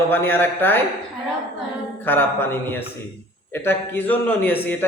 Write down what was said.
পানি আর একটাই খারাপ পানি নিয়েছি। এটা কি জন্য নিয়েছি? এটা।